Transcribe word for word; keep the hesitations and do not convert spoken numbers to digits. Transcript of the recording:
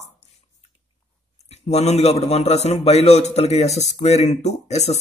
One ఉంది కాబట్టి one రాసాను. బైలో వచ్చేతలకి yes square into yes.